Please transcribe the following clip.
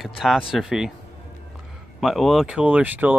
Catastrophe. My oil cooler's still